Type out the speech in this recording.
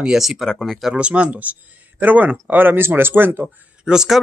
Y así para conectar los mandos. Pero bueno, ahora mismo les cuento. Los cables.